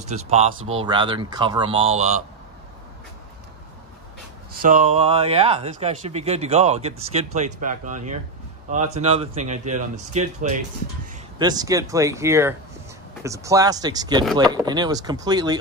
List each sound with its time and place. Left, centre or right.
0.0 s speech: centre
4.6 s speech: right